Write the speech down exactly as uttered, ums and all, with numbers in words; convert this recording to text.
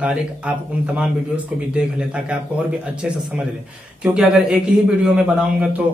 मुतालिक आप उन तमाम वीडियोस को भी देख लें ताकि आपको और भी अच्छे से समझ लें, क्योंकि अगर एक ही वीडियो में बनाऊंगा तो।